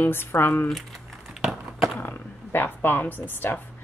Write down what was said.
From bath bombs and stuff.